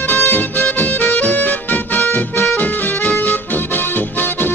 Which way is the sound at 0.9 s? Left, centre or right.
Left.